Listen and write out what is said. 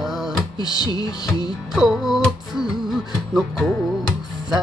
石一つ残さ。